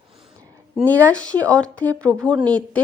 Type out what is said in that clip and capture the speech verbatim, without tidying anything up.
নিরাস্যি অর্থে প্রভুর নির্দেশ।